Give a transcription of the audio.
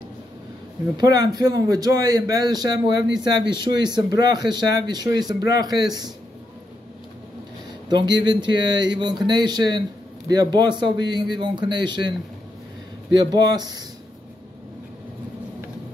You can put on tefillin with joy, and Be'ez Hashem, whoever needs to have Yeshuas and brachas, have Yeshuas and brachas. Don't give in to your evil inclination. Be a boss over your evil inclination. Be a boss.